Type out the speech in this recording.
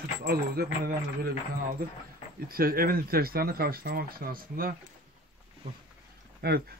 Az olacak. O nedenle böyle bir tane aldık. Evin ihtiyaçlarını karşılamak için aslında. Evet.